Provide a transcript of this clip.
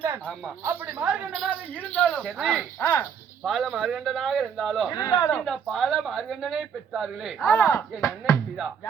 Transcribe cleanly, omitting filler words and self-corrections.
ஆமா. அப்படி மார்கண்டனாக இருந்தாலும் சரி. பால மார்கண்டனாக இருந்தாலும் இந்த பால மார்கண்டனை பெற்றார்களே என் அன்னை பிதா.